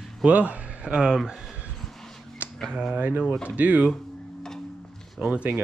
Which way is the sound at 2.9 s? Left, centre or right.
Right.